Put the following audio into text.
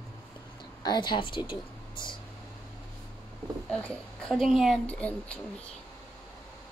I'd have to do it. Okay, cutting hand in 3.